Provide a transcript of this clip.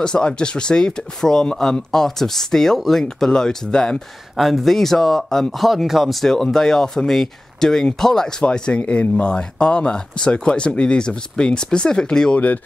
That I've just received from Art of Steel, link below to them, and these are hardened carbon steel, and they are for me doing poleaxe fighting in my armour. So quite simply, these have been specifically ordered.